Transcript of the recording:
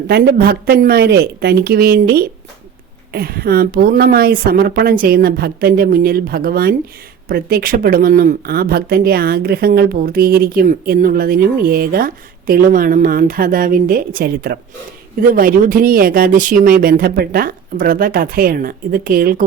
തന്റെ ഭക്തന്മാരെ തനിക്ക് വേണ്ടി പൂർണ്ണമായി സമർപ്പണം ചെയ്യുന്ന ഭക്തന്റെ മുന്നിൽ ഭഗവാൻ പ്രത്യക്ഷപ്പെടുമെന്നും ആ ഭക്തന്റെ ആഗ്രഹങ്ങൾ പൂർത്തീകരിക്കും എന്നുള്ളതിനും ഏക തെളിവാണ് മാന്ധാതാവിന്റെ ചരിത്രം. ഇത് വരൂഥിനി ഏകാദശിയുമായി ബന്ധപ്പെട്ട വ്രതകഥയാണ്. ഇത്.